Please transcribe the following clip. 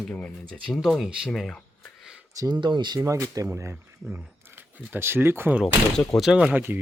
경우에는 이제 진동이 심해요. 진동이 심하기 때문에 일단 실리콘으로 고정을 하기.